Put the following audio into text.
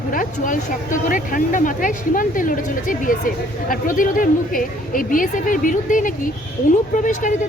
চোয়াল শক্ত করে ঠান্ডা মাথায় সীমান্তে লড়ে চলেছে বিএসএফ। আর প্রতিরোধের মুখে এই বিএসএফ এর বিরুদ্ধেই নাকি অনুপ্রবেশকারীদের।